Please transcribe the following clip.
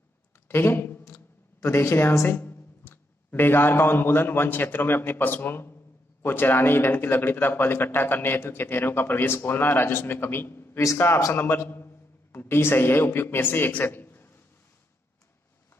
ठीक है, तो देखिए ध्यान से, बेगार का उन्मूलन, वन क्षेत्रों में अपने पशुओं को चराने, ईंधन की लकड़ी तथा फल इकट्ठा करने हेतु खेतिहरों का प्रवेश खोलना, राजस्व में कमी। तो इसका option number D सही है, उपयुक्त में से एक से अधिक।